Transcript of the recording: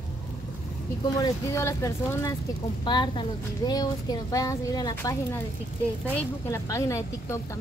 Y como les pido a las personas que compartan los videos, que nos vayan a seguir en la página de Facebook, en la página de TikTok también.